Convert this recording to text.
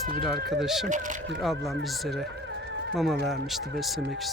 Bir arkadaşım, bir ablam bizlere mama vermişti beslemek.